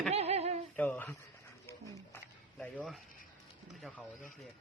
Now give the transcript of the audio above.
เจ้า ได้อยู่ เจ้าเขาเจ้าเสีย